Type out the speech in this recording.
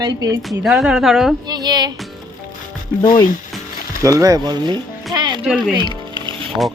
পেয়েছি, ধরো ধরো ধরো। দই চলবে বলনি? হ্যাঁ চলবে।